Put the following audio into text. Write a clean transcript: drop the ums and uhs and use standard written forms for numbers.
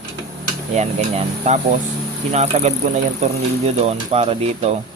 Ayan, ganyan. Tapos, sinasagad ko na yung tornilyo doon para dito.